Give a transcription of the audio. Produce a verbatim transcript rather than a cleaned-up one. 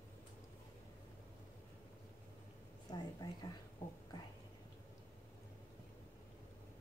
ใส่ไปค่ะอกไก่